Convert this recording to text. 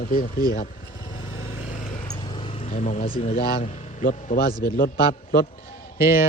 เพลงฟรีครับ หลายหม่องหลายสิ่งหลายอย่าง รถบ่ว่าสิเป็นรถบัส รถแห่